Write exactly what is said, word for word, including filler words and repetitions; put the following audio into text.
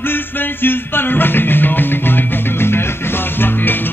Blue suede shoes, but a rocking on my broken everybody's rocking.